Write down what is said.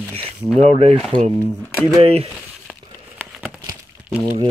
Nowadays from eBay. We will